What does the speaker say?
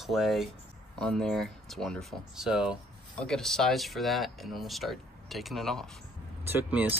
Clay on there. It's wonderful. So I'll get a size for that and then we'll start taking it off. Took me a